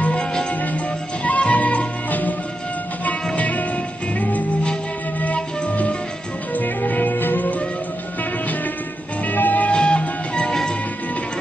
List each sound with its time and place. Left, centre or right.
0.1 s music: centre
1.2 s music: left
3.3 s music: left
6.5 s music: left
9.2 s music: left
9.7 s music: left